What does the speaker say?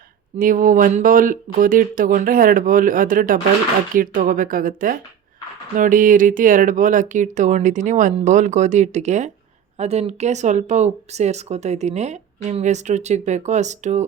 ನೀವು ಒಂದು ಬೌಲ್ ಗೋಧಿ ಹಿಟ್ಟು ತೊಗೊಂಡ್ರೆ 2 ಬೌಲ್, ಅದ್ರ ಡಬಲ್ ಅಕ್ಕಿ ಹಿಟ್ಟು ತೊಗೋಬೇಕಾಗತ್ತೆ. ನೋಡಿ, ಈ ರೀತಿ 2 ಬೌಲ್ ಅಕ್ಕಿ ಹಿಟ್ಟು ತೊಗೊಂಡಿದ್ದೀನಿ 1 ಬೌಲ್ ಗೋಧಿ ಹಿಟ್ಟಿಗೆ. ಅದಕ್ಕೆ ಸ್ವಲ್ಪ ಉಪ್ಪು ಸೇರಿಸ್ಕೊತಾ ಇದ್ದೀನಿ. ನಿಮ್ಗೆ ಎಷ್ಟು ರುಚಿಗೆ ಬೇಕೋ ಅಷ್ಟು.